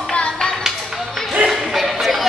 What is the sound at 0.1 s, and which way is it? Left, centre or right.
Music, left.